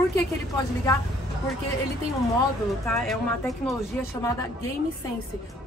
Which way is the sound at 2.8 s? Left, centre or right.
Centre.